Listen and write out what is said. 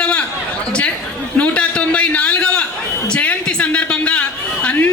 194వ జయంతి సందర్భంగా అన్ని.